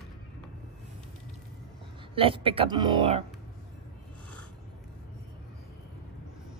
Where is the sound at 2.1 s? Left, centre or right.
Centre.